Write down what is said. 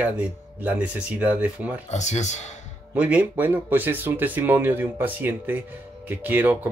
De la necesidad de fumar. Así es. Muy bien, bueno, pues es un testimonio de un paciente que quiero.